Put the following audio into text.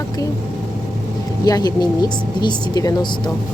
Ягідний мікс 290.